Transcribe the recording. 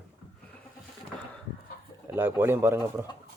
எல்லா கோழியும் பாருங்கள். அப்புறம்.